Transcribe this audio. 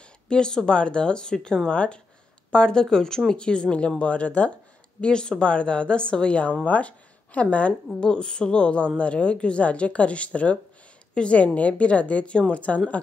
Bir su bardağı sütüm var. Bardak ölçüm 200 milim bu arada. Bir su bardağı da sıvı yağım var. Hemen bu sulu olanları güzelce karıştırıp üzerine bir adet yumurtanın